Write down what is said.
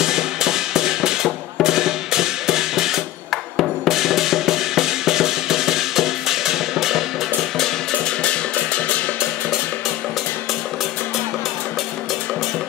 (no speech)